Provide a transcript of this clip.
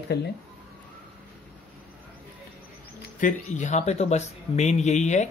कर लें। फिर यहाँ पे तो बस मेन यही है।